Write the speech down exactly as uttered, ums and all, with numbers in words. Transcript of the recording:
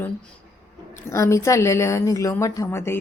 आम्ही चाललेल्या निघलो मठामध्ये.